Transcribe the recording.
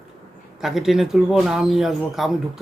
তাকে টেনে তুলবো না আমি আসবো, আমি ঢুকতে।